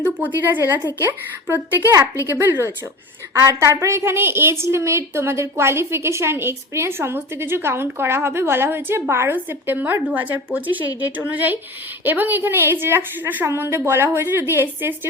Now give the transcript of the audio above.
প্রতিটা জেলা থেকে প্রত্যেকে অ্যাপ্লিকেবল রয়েছে। আর তারপরে এখানে এজ লিমিট, তোমাদের কোয়ালিফিকেশান, এক্সপিরিয়েন্স সমস্ত কিছু কাউন্ট করা হবে। বলা হয়েছে 12 সেপ্টেম্বর 2025 এই ডেট অনুযায়ী। এবং এখানে এজ রিল্যাক্সেশনের সম্বন্ধে বলা হয়েছে, যদি এসসি এসটি।